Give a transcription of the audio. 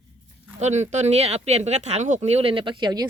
ต้นนี้เอาเปลี่ยนเป็นกระถาง6 นิ้วเลยเนี่ยป้าเขียวยิ่ง